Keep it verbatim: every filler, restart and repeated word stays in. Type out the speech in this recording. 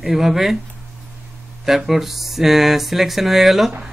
এইভাবে। তারপর সিলেকশন হয়ে গেল।